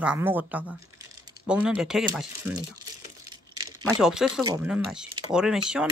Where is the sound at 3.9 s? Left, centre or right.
Centre.